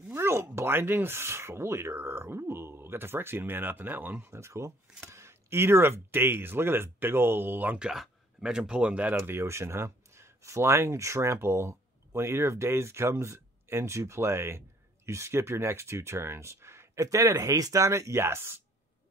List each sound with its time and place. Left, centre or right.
0.1 s a sound: right
0.6 s speech: right
7.8 s speech: centre
9.2 s speech: right
11.3 s speech: right
17.0 s speech: right